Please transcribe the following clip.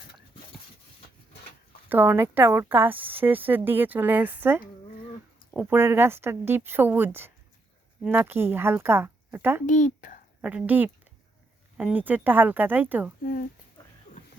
তো অনেকটা ওর কাজ শেষের দিকে চলে এসছে। উপরের গাছটা ডিপ সবুজ নাকি হালকা? ওটা ডিপ। ওটা ডিপ, আর নিচেরটা হালকা, তাই তো? হুম।